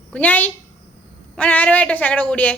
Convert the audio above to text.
കുഞ്ഞായി, മോൻ ആരുമായിട്ടാ ശകട കൂടിയേ?